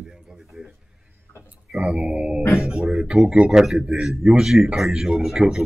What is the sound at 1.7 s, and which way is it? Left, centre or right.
Speech, centre.